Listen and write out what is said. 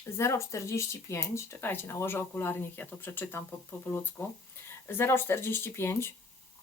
0,45. Czekajcie, nałożę okulary, niech ja to przeczytam po ludzku. 0,45.